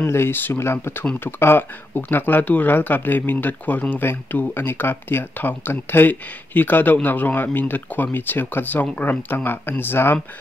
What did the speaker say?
Lei suimilam 3 tluk ah uknak latu ralkap le Mindat khua rungvengtu an i kap tiah thawng kan theih. Hi kahdohnak ruangah Mindat khuami cheukhat zong ramtang ah an zaam.